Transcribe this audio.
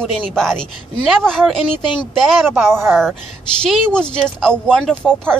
With anybody. Never heard anything bad about her. She was just a wonderful person.